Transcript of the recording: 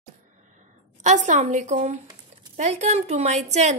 Assalamu alaikum. Welcome to my channel.